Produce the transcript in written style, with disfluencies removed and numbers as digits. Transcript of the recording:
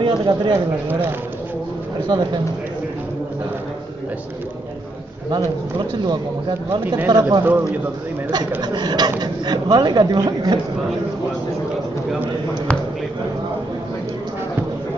13 δηλαδή, ωραία. Ευχαριστώ, αδερφέ μου. Βάλε, σπρώξε λίγο ακόμα κάτι, βάλε κάτι παραπάνω. Είναι 11 λεπτό. Βάλε κάτι, βάλε κάτι.